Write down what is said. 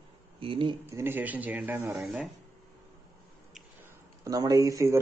ഇനി ഇതിന് ശേഷം ചെയ്യേണ്ടതെന്ന് പറയുന്നത് നമ്മുടെ ഈ ഫിഗർ.